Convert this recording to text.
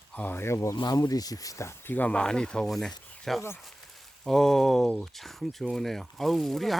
아, 여보, 마무리 집시다. 비가 많이 더 오네. 자, 어우, 참 좋으네요. 아우, 우리.